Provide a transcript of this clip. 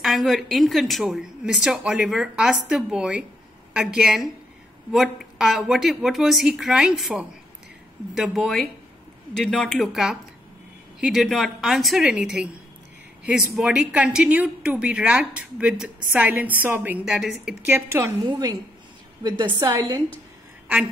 Anger in control, Mr. Oliver asked the boy again what was he crying for. The boy did not look up. He did not answer anything. His body continued to be racked with silent sobbing. That is, it kept on moving with the silent and